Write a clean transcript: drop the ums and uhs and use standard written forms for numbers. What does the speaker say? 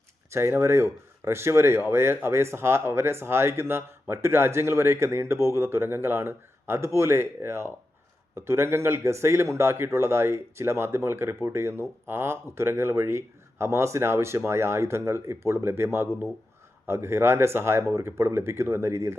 China വരെയോ Russia വരെയോ അവരെ സഹായിക്കുന്ന മറ്റു രാജ്യങ്ങൾ വരെയൊക്കെ നീണ്ടുപോകുന്ന തുരങ്കങ്ങളാണ്. അതുപോലെ തുരങ്കങ്ങൾ ഗസയിലും ഉണ്ടാക്കിയിട്ടുള്ളതായി ചില മാധ്യമങ്ങൾക്ക് റിപ്പോർട്ട് ചെയ്യുന്നു. ആ തുരങ്കങ്ങൾ വഴി ഹമാസിനാവശ്യമായ ആയുധങ്ങൾ ഇപ്പോഴും ലഭ്യമാകുന്നു. ഇറാന്റെ സഹായം അവർക്ക് ഇപ്പോഴും ലഭിക്കുന്നു എന്ന രീതിയിൽ.